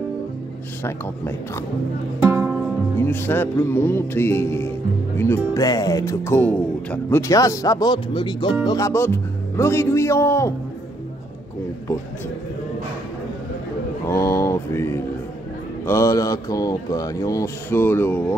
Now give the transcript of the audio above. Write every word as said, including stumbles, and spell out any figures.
cinquante mètres. Une simple montée, une bête côte, me tient, sabote, me ligote, me rabote, me réduit en compote. En ville, à la campagne, en solo,